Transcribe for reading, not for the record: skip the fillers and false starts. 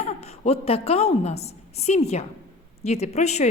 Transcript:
От така у нас сім'я. Діти, про що